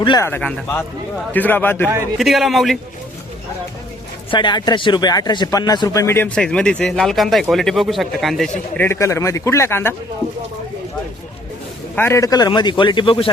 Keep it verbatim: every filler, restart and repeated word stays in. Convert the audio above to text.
कुठला दादा कांदा? तिसरा बहादूर. किती गेला माऊली? साडे अठराशे रुपये, अठराशे पन्नास रुपये. मीडियम साईज मध्येच आहे. लाल कांदा आहे. क्वालिटी बघू शकता कांद्याची, रेड कलर मध्ये. कुठला कांदा हा? रेड कलर मध्ये क्वालिटी बघू शकता.